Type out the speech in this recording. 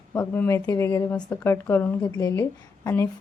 मग मी मेथी वगैरे मस्त कट करून घेतलेली आणि.